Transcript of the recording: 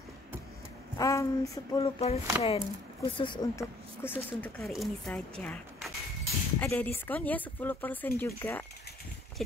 10% khusus untuk hari ini saja. Ada diskon ya 10% juga.